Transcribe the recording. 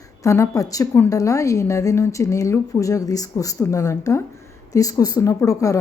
తన పచ్చి కుండల ఈ నది నుంచి నీళ్లు పూజకు తీసుకొస్తున్నదంట. తీసుకొస్తున్నప్పుడు ఒక